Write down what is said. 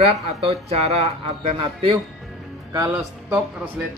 Atau cara alternatif kalau stok resleting.